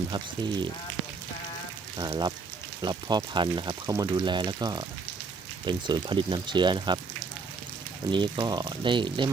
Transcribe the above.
ครับที่ รับพ่อพันธุ์นะครับ เข้ามาดูแลแล้วก็ เป็นศูนย์ผลิตน้ำเชื้อนะครับ วันนี้ก็ได้